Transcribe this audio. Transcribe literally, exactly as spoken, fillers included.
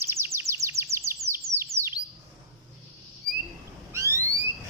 (no speech)